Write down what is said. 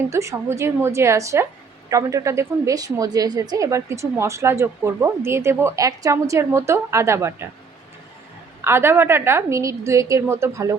কিন্তু সহজেই মজে আসে। টমেটোটা দেখুন বেশ মজে এসেছে। এবার কিছু মশলা যোগ করব। দিয়ে দেব 1 চামচের মতো আদা বাটা। আদা বাটাটা মিনিট দুয়েকের মতো ভালো।